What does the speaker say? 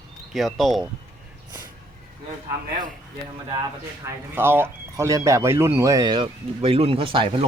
เกียร์ออโต้ เลิกทำแล้วเกียร์ธรรมดาประเทศไทยจะไม่ เขาเลียนแบบวัยรุ่นเว้ยวัยรุ่นเขาใส่พัดลม